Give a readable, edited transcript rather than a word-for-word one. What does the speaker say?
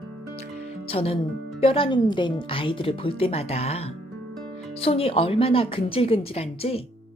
저는 뼈라눔 된 아이들을 볼 때마다 손이 얼마나 근질근질한지.